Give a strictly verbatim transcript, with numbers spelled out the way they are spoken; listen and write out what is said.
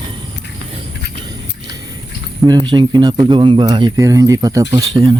Meron siyang pinapagawang bahay pero hindi pa tapos. Ayan.